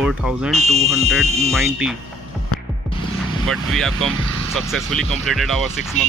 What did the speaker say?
4290. But we have successfully completed our 6 month.